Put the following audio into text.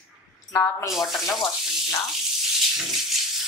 Normal வாட்டரில் wash பண்ணிக்கலாம்.